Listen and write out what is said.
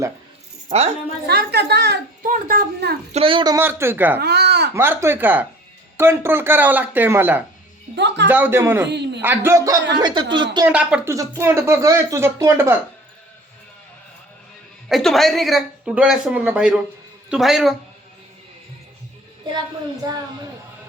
हा? सारखं तोंड दाब ना. तुला एवढं मारतोय का? हा. मारतोय का? कंट्रोल करावं लागतंय मला. डोकं जाऊ दे म्हणून. घेईल मी. डोकं आपट नाही तर तुझं तोंड आपट. तुझं तोंड बघ होय, तुझं तोंड बघ. ऐ, तू बाहेर निघ रे. तू डोळ्यासमोर ना बाहेर हो. तू बाहेर हो. त्याला पण जा म्हणा.